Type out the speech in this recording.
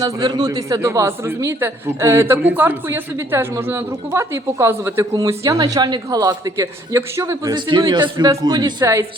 Звернутися до вас, розумієте? Полковник поліції Таку картку я собі теж можу надрукувати і показувати комусь. Я начальник галактики. Якщо ви З ким я позиціонуєте себе з спілкуюся? поліцейським,